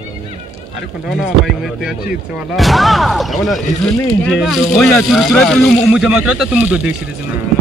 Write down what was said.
Ariko ndabona wambaye inkweto yacitse wallahi. Ndabona izi ni ingendo. Oya, turata uyu umujama turata tumudodeshereza inkweto.